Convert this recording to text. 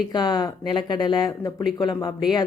நிலக்கடலை, இந்த புளிக்குழம்பு அப்படியே.